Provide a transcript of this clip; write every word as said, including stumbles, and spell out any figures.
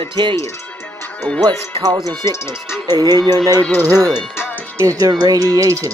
Tell you what's causing sickness in your neighborhood is the radiation.